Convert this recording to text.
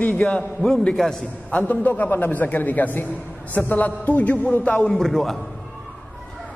Tiga, belum dikasih. Antum tahu kapan Nabi Zakaria dikasih? Setelah 70 tahun berdoa.